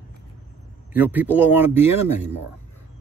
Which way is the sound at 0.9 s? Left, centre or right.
Centre.